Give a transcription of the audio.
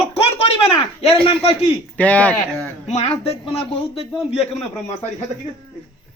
ভক্ষণ করিবে না, এর নাম কয় কি? ত্যাগ। মাছ দেখবে না, বউ দেখবে না, বিয়ে কেমন ব্রহ্মচারী। হ্যাঁ, কি?